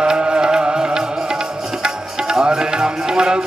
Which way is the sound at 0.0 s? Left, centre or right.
Right.